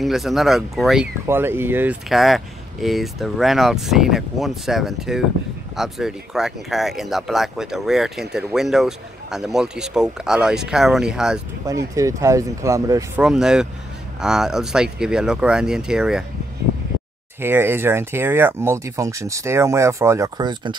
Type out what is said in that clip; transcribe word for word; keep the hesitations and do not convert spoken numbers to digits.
English, another great quality used car is the Renault Scenic one seven two. Absolutely cracking car in the black with the rear tinted windows and the multi-spoke alloys. Car only has twenty-two thousand kilometers from now. Uh, I'd just like to give you a look around the interior. Here is your interior, multifunction steering wheel for all your cruise control.